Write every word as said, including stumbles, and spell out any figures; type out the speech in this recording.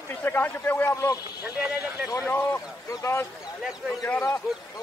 पीछे कहाँ छुपे हुए आप लोग? दो नौ, दो दस, दो ग्यारह।